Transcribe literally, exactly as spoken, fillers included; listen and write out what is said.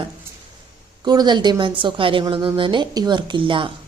കൂടുതൽ ഡിമാൻഡ്സോ കാര്യങ്ങളൊന്നും തന്നെ ഇവർക്കില്ല.